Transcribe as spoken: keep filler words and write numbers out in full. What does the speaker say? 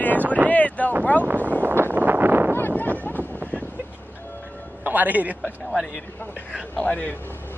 It is what it is, though, bro. I'm out of hit it. I'm out of hit it. I'm out of hit it.